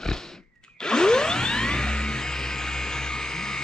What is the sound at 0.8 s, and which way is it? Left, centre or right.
Whoosh, left.